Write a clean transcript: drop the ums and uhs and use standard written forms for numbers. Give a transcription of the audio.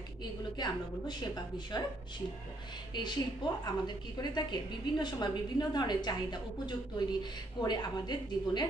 এগুলোকে আমরা বলবো সেবা বিষয়ক শিল্প। এই শিল্প আমাদের কি করে থাকে? বিভিন্ন সময় বিভিন্ন ধরনের চাহিদা উপযোগ তৈরি করে আমাদের জীবনের।